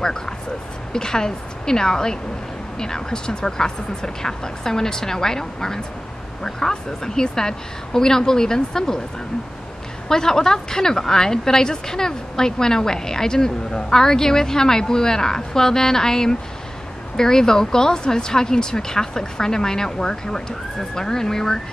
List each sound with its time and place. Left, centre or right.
0.9 s a woman's voice: centre
10.0 s a woman's voice: centre